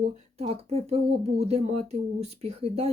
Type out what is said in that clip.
Так, ППО буде мати успіхи. Да?